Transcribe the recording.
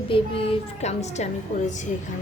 বেবির কামিজটা আমি করেছি এখানে।